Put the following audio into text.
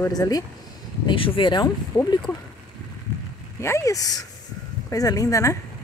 Ali. Tem chuveirão público. E é isso. Coisa linda, né?